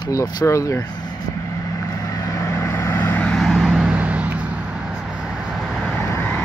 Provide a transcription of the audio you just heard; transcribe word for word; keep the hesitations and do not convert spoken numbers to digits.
A little further.